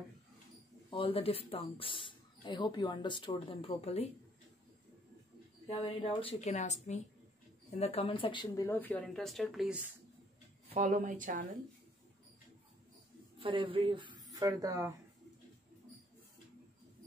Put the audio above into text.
All the diphthongs. I hope you understood them properly. If you have any doubts, you can ask me in the comment section below. If you are interested, please follow my channel for the.